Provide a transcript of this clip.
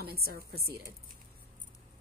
And serve proceeded.